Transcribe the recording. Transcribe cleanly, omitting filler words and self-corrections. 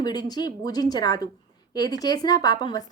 విడించి భుజించరాదు. ఏది చేసినా పాపం వస్తుంది.